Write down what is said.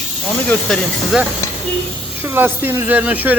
Onu göstereyim size. Şu lastiğin üzerine şöyle.